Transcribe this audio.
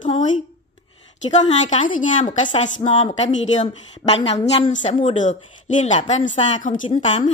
Thôi. Chỉ có hai cái thôi nha, một cái size small, một cái medium. Bạn nào nhanh sẽ mua được. Liên lạc với anh Sa 098.